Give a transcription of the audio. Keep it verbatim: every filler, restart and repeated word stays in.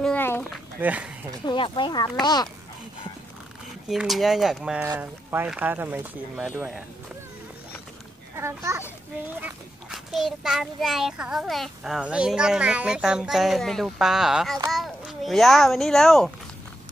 เหนื่อย เหนื่อย อยากไปหาแม่ คีนวิยาอยากมาไหว้พระทำไมคีนมาด้วยอ่ะ แล้วก็วิ กินตามใจเขาไง อ้าวแล้วนี่ไงไม่ไม่ตามใจไม่ดูปลาเหรอ เอาก็ วิยามานี่เร็ว